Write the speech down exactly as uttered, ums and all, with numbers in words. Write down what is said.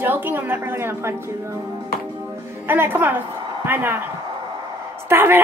Joking, I'm not really gonna punch you though. Anna, come on. Anna. Stop it!